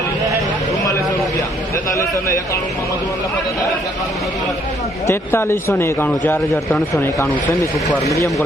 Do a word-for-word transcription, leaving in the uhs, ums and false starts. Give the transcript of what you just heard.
ચુમ્માલીસો રૂપિયા, તેતાલીસો ને એકાણું માં મધુવન લખો, તેતાલીસ એકાણું મધુવન. તેતાલીસો ને એકાણું, ચાર હજાર ત્રણસો ને એકાણું, semi super medium.